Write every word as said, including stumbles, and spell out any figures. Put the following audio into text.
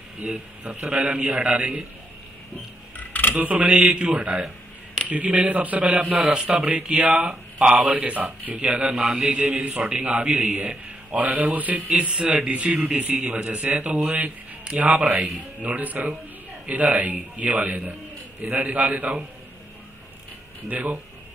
ये सबसे पहले हम ये हटा देंगे। दोस्तों मैंने ये क्यों हटाया, क्योंकि मैंने सबसे पहले अपना रास्ता ब्रेक किया पावर के साथ, क्योंकि अगर मान लीजिए मेरी शॉर्टिंग आ भी रही है और अगर वो सिर्फ इस DC to DC की वजह से है तो वो एक यहाँ पर आएगी, नोटिस करो इधर आएगी, ये वाले इधर इधर दिखा देता हूँ, देखो।